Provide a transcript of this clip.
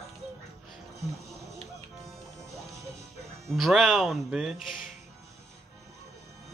Drown, bitch.